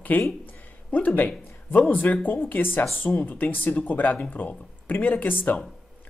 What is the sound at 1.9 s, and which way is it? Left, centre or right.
Speech, left.